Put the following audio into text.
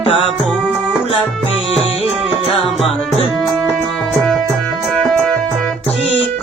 একটা বউ লাগবে আমার জন্য।